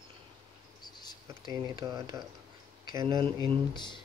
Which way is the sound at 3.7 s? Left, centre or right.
Centre.